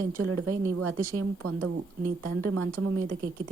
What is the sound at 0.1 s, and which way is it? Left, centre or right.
Speech, right.